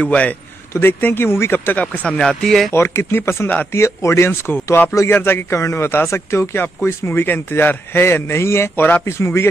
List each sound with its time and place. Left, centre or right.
0.0 s a man's voice: left
0.7 s speech: left
2.0 s speech: centre
2.7 s speech: left